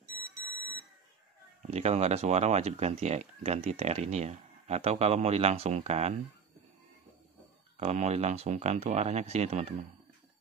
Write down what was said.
Jadi kalau nggak ada suara wajib ganti TR ini ya. Atau kalau mau dilangsungkan tuh arahnya ke sini teman-teman.